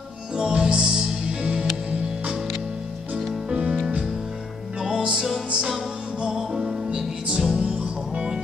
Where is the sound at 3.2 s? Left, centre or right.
Centre.